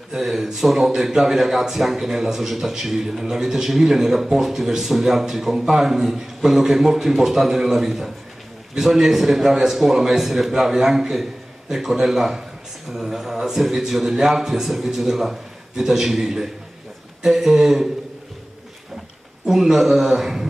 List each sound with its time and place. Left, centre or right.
0.1 s a man's voice: centre
19.4 s a man's voice: centre